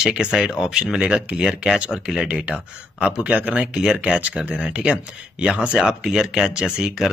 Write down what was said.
के side option मिलेगा clear catch और क्लियर डेटा। आपको क्या करना है, क्लियर कैच कर देना है, ठीक है। यहाँ से आप क्लियर कैच जैसे ही कर